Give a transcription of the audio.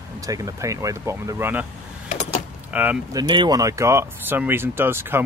and taken the paint away the bottom of the runner. The new one I got, for some reason, does come